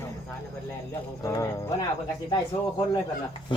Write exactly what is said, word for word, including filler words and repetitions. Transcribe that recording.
สารเพิ่นแลนเรื่องของเพิ่นแหละหัวหน้าเพิ่นก็สิได้โซ่คนเลยเพิ่นว่า